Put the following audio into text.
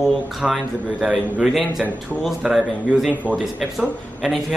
All kinds of the ingredients and tools that I've been using for this episode. And if you